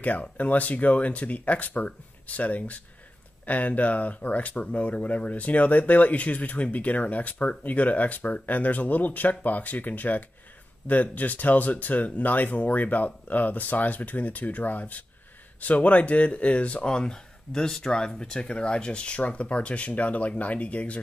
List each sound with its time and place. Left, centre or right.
0.0 s speech: left